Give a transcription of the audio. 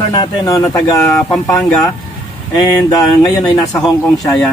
Natin, no, na taga Pampanga and ngayon ay nasa Hong Kong siya. Yan.